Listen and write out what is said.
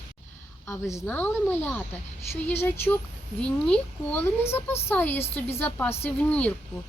А ви знали, малята, що їжачок, він ніколи не запасає собі запаси в нірку?